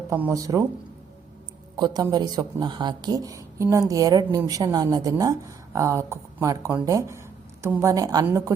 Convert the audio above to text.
ಸ್ವಲ್ಪ ಮೊಸರು, ಕೊತ್ತಂಬರಿ ಸೊಪ್ಪನ್ನ ಹಾಕಿ ಇನ್ನೊಂದು 2 ನಿಮಿಷ ನಾನು ಅದನ್ನು ಕುಕ್ ಮಾಡಿಕೊಂಡೆ. ತುಂಬಾ ಅನ್ನಕ್ಕೂ.